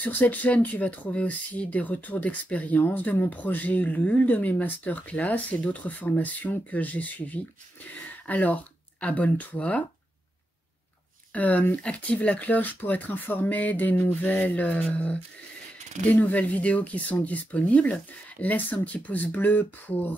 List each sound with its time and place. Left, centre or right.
0.0 s speech: left
11.3 s speech: left